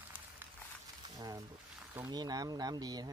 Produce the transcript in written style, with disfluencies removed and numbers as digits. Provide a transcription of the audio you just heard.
ตรงนี้น้ำดีนะฮะ